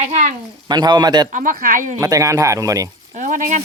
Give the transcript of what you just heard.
ทาง มันเผามาแต่ เอามาขายอยู่นี่ มาแต่งานถาดมันบ่นี่ เออมาในงาน